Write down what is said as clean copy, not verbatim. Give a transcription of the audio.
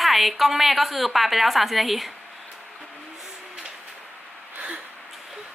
ถ่ายกล้องแม่ก็คือปาไปแล้ว30 นาที